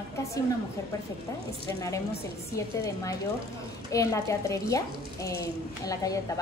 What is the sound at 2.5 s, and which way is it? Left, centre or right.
A woman's voice, centre.